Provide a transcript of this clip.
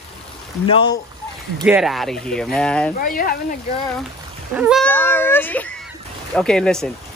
No, get out of here, man. Bro, you having a girl. I'm sorry. Okay, listen.